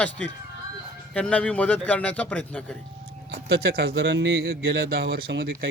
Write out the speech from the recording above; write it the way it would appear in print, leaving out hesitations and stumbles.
असतील यांना मी मदत करण्याचा प्रयत्न करेन. आत्ताच्या खासदारांनी गेल्या 10 वर्षामध्ये काही.